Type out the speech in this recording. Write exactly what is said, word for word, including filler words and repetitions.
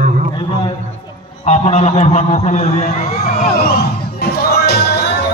এইবাৰ আপোনালোকৰ সন্মুখলৈ উলিয়াই।